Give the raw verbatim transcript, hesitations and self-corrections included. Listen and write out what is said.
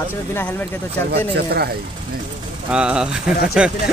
रांची में बिना हेलमेट के तो चलते नहीं है। चतरा है नहीं। हाँ। रांची में बिना।